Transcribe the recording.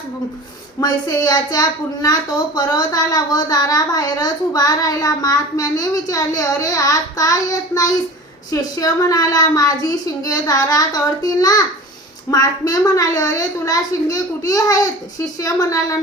म्हैसे याच्या. पुन्हा तो परत आला व दाराबाहेरच उभा राहिला. महात्म्याने विचारले, "अरे, आत का येत नाहीस?" शिष्य म्हणाला, "माझी शिंगे दारात अडतील ना." महात्मे म्हणाले, "अरे, तुला शिंगे कुठे आहेत?" शिष्य म्हणाला.